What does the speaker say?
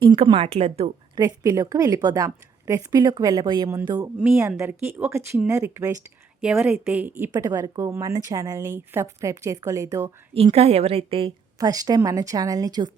ఇంకా మాట్లాడద్దు, రెసిపీలోకి వెళ్ళిపోదాం. రెసిపీలోకి వెళ్ళబోయే ముందు మీ అందరికీ ఒక చిన్న రిక్వెస్ట్. ఎవరైతే ఇప్పటి వరకు మన ఛానల్ని సబ్స్క్రైబ్ చేసుకోలేదో, ఇంకా ఎవరైతే ఫస్ట్ టైం మన ఛానల్ని చూస్తున్నారో